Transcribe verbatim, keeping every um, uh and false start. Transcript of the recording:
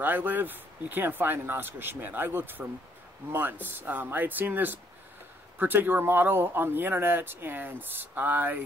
I live, you can't find an Oscar Schmidt. I looked for months. Um, I had seen this particular model on the internet, and I